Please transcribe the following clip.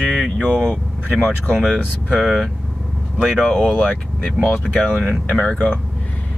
Your pretty much kilometers per liter, or like miles per gallon in America.